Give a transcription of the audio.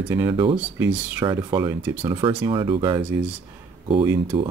Any of those, please try the following tips. And the first thing you want to do, guys, is go into